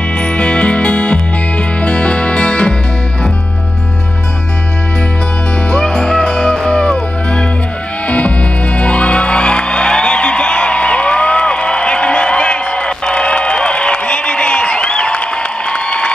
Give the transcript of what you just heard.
Thank you, Doc. Thank you, Murderfest. We love you guys.